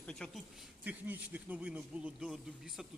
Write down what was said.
Хоча тут технічних новинок було до біса, тут.